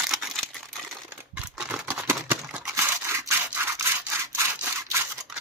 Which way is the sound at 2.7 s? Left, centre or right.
Right.